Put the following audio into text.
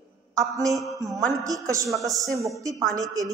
अपने मन की कश्मकश से मुक्ति पाने के लिए।